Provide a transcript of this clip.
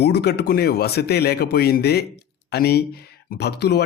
గూడు కట్టుకునే వసతే లేకపోయిందే అని భక్తులు.